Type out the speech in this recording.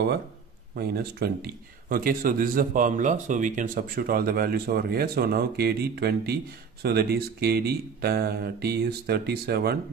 Over minus 20. Okay, so this is a formula, so we can substitute all the values over here. So now KD 20, so that is KD, T is 37.